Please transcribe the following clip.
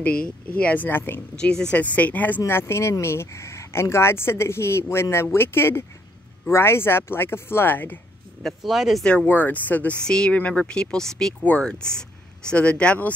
He has nothing. Jesus said, Satan has nothing in me. And God said that when the wicked rise up like a flood, the flood is their words. So the sea, remember, people speak words. So the devil